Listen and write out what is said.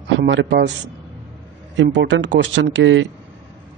हमारे पास important question के।